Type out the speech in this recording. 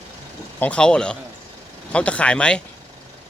ของเขาเหรอ เขาจะขายไหม